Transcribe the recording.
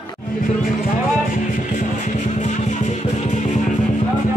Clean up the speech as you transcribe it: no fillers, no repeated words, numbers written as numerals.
Diturunin ke bawah.